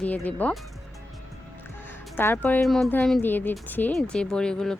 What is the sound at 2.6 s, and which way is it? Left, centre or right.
Speech, centre.